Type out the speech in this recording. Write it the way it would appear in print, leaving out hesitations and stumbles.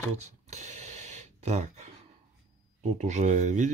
Так, тут уже видите.